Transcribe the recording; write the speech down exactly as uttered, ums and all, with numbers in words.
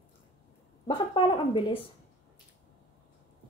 Bakit parang ang bilis?